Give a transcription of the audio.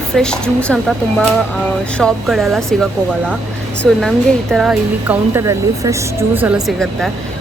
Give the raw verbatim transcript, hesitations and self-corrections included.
Fresh juice ಅಂತ ತುಂಬ ಶಾಪ್ಗಳೆಲ್ಲ ಸಿಗೋಕ್ಕೋಗಲ್ಲ. So ನಮಗೆ ಈ ಥರ ಇಲ್ಲಿ ಕೌಂಟರಲ್ಲಿ ಫ್ರೆಶ್ ಜ್ಯೂಸ್ ಎಲ್ಲ ಸಿಗುತ್ತೆ.